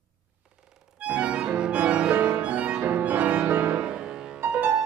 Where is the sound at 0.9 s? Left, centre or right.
Centre.